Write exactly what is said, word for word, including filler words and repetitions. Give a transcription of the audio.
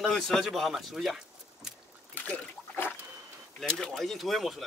那会吃了就不好嘛，数一下，一个、两个，哇，已经吐血沫出来。